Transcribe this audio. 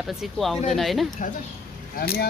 पछि को आउँदैन, होइन?